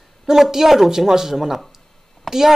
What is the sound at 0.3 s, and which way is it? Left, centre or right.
Speech, centre.